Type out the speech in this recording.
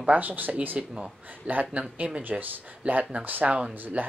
Pasok sa isip mo, lahat ng images, lahat ng sounds, lahat.